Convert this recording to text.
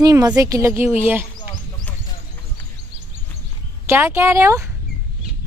इतनी मजे की लगी हुई है। क्या कह रहे हो?